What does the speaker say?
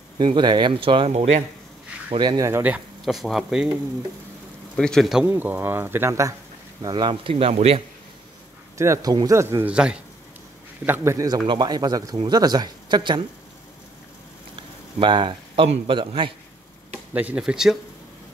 Nhưng có thể em cho màu đen, màu đen như này nó đẹp, cho phù hợp với cái truyền thống của Việt Nam ta là làm thích màu đen. Thế là thùng rất là dày, đặc biệt những dòng loa bãi bao giờ cái thùng rất là dày, chắc chắn và âm bao giờ cũng hay. Đây chính là phía trước.